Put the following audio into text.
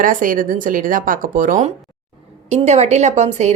செய்கிறதுன்னு சொல்லிட்டு தான் பார்க்க போகிறோம். இந்த வட்டிலப்பம் செய்கிற.